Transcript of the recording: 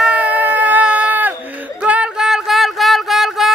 Gol, gol, gol, gol, gol, gol.